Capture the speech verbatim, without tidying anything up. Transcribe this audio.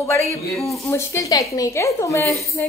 बड़ी मुश्किल टेक्निक है, तो मैं मैं।